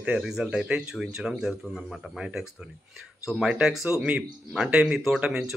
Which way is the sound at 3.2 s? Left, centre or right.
Centre.